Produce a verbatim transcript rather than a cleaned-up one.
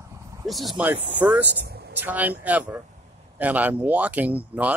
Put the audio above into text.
This is my first time ever, and I'm walking not